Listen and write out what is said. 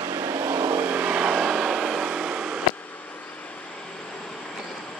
(no speech)